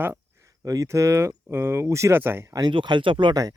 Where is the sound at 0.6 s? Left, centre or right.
Right.